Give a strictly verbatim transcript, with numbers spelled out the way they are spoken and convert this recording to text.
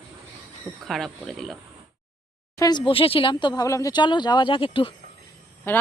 খুব খারাপ করে দিল। ফ্রেন্ডস, বসেছিলাম তো ভাবলাম যে চলো যাওয়া যাক একটু।